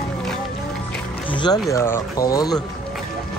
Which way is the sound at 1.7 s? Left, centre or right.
Centre.